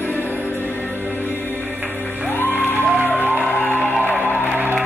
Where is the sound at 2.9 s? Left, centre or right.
Right.